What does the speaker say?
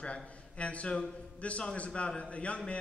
And so this song is about a young man.